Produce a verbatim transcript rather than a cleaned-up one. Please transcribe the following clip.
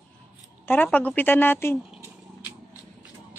Tara, pagupitan natin.